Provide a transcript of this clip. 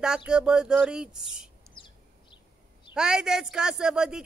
Dacă mă doriți, haideți ca să vă.